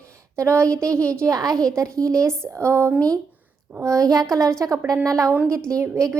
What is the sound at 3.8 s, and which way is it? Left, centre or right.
A woman's voice, right.